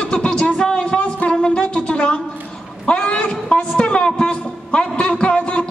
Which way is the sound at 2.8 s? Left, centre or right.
Centre.